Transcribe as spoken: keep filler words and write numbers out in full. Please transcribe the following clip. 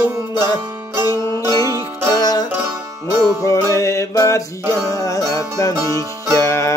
Τη νύχτα μου χορεύας για τα νύχια.